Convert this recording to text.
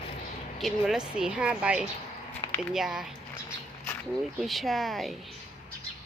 กินวันละ4-5 ใบ เป็นยา อุ้ยกุ้ยช่าย